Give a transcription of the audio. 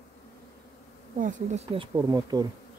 Lasă-l, dar ține și pe următorul.